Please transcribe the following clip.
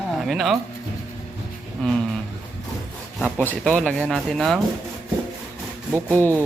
Dami na oh. Tapos ito, lagyan natin ng buko.